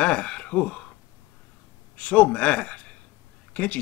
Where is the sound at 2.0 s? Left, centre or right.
Centre.